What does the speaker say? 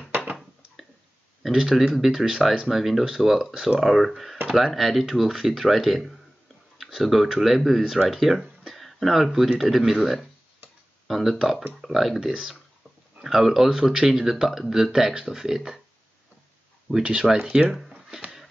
And just a little bit resize my window so our line edit will fit right in. So go to label is right here, and I will put it at the middle on the top like this. I will also change the text of it, which is right here.